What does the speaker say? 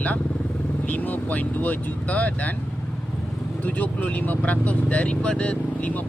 5.2 juta dan 75% daripada 5.